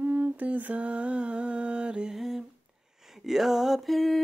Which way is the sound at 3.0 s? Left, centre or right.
Centre.